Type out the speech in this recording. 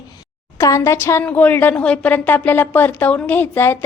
कांदा छान गोल्डन होईपर्यंत आपल्याला परतवून घ्यायचा आहे.